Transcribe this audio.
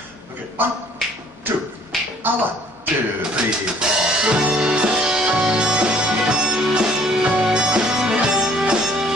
Okay, 1, 2, 1, 2, 3, 4.